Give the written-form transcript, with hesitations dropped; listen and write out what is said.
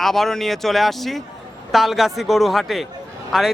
আবারও নিয়ে চলে আসছি তালগাছি গরু হাটে। আর এই